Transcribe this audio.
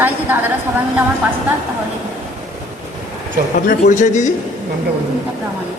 চাই যে দাদারা সবাই মিলে আমার পাশে থাক, তাহলে। আপনার পরিচয় দিদি? নামটা বলুন। মধুমিতা প্রামাণিক।